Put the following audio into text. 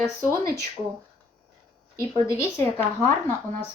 Сонечко. І подивіться, яка гарна у нас.